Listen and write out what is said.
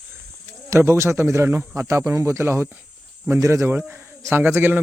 तर बघू शकता मित्रांनो, आता आपण पोहोचलेलो आहोत मंदिराजवळ. सांगायचं गेलं ना.